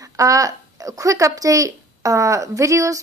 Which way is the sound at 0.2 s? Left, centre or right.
Right.